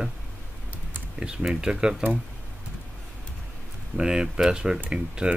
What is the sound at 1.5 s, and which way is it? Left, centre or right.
Speech, centre.